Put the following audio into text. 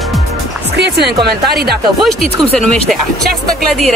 Scrieți-ne în comentarii dacă voi știți cum se numește această clădire.